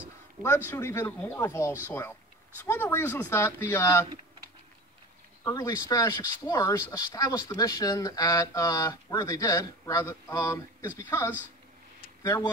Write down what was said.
led to an even more evolved soil. It's one of the reasons that the early Spanish explorers established the mission at where they did, is because there